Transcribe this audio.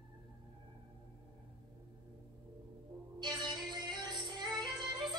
Is it easier to stay? Is it easier?